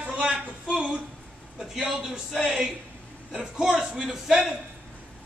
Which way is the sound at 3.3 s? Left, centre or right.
Centre.